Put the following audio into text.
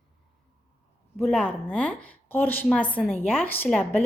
Bularni qorishmasini yaxshilab.